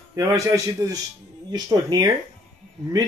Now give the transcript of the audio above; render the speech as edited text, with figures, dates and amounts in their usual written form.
Ja, maar als je dus, je stort neer, midden.